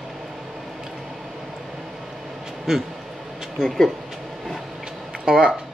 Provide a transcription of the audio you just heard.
That's good. All right.